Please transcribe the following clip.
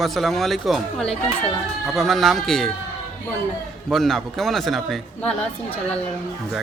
আসসালামু আলাইকুম। ওয়ালাইকুম সালাম। আপু, আপনার নাম কি? বন্যা। বন্যা আপু, কেমন আছেন আপনি? ভালো আছি ইনশাআল্লাহ, আল্লাহর রহমতে। যাক।